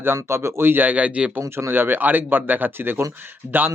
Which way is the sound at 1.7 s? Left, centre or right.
Right.